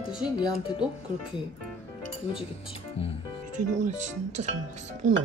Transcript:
듯이 얘한테도 그렇게 보여지겠지. 유준이 오늘 진짜 잘 먹었어. 오늘.